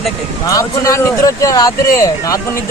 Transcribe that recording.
నాకు నిద్ర వచ్చే రాత్రి నాకు నిద్ర.